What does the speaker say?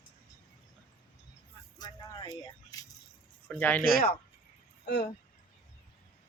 มันอะไรอ่ะ คุณยายเหนื่อย เออ